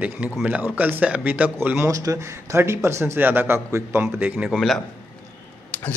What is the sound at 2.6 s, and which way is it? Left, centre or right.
Speech, right.